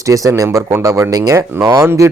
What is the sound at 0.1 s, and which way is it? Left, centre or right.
Speech, right.